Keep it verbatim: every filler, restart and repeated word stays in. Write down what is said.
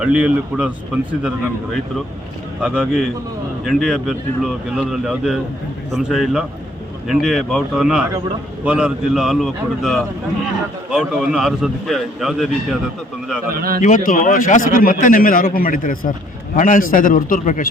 ಹಳ್ಳಿಯಲ್ಲಿ ಕೂಡ ಸ್ಪಂದಿಸಿದ್ದಾರೆ ನಮಗೆ ರೈತರು. ಹಾಗಾಗಿ N D A ಅಭ್ಯರ್ಥಿಗಳು ಗೆಲ್ಲೋದ್ರಲ್ಲಿ ಯಾವುದೇ ಸಂಶಯ ಇಲ್ಲ. N D A ಬಾವುಟವನ್ನು, ಕೋಲಾರ ಜಿಲ್ಲಾ ಹಾಲು ಒಕ್ಕೂಟದ ಬಾವುಟವನ್ನು ಹಾರಿಸೋದಕ್ಕೆ ಯಾವುದೇ ರೀತಿಯಾದಂಥ ತೊಂದರೆ ಆಗಲ್ಲ. ಇವತ್ತು ಶಾಸಕರು ಮತ್ತೆ ನಿಮ್ಮ ಮೇಲೆ ಆರೋಪ ಮಾಡಿದ್ದಾರೆ ಸರ್, ಹಣ ಹಂಚ್ತಾ ಇದ್ದಾರೆ ವರ್ತೂರ್ ಪ್ರಕಾಶ್.